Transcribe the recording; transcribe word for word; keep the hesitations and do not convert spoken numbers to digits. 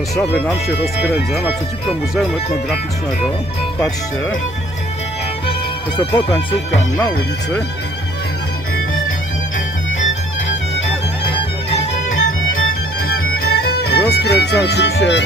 Warszawy nam się rozkręca naprzeciwko Muzeum Etnograficznego. Patrzcie. Jest to potańcówka na ulicy. Rozkręca oczywiście.